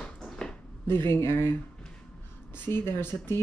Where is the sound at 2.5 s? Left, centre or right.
Left.